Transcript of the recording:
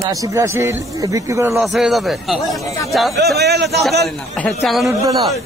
রাশি রাশি বিক্রি করে লস হয়ে যাবে, চালান উঠবে না।